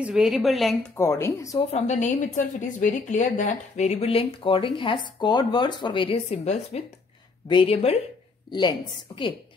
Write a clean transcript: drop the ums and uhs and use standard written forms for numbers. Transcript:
Variable length coding. So from the name itself, it is very clear that variable length coding has code words for various symbols with variable lengths. Okay.